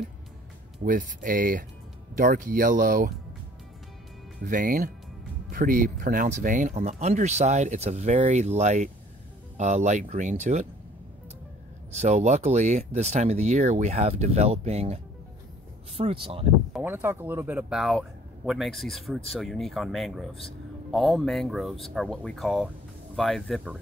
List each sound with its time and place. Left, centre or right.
0.8 s speech: right
4.4 s speech: right
11.9 s speech: right
16.0 s speech: right
16.7 s speech: centre